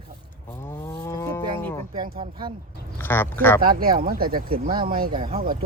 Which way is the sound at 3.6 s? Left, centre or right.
Right.